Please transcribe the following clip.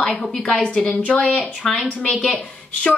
I hope you guys did enjoy it, trying to make it short.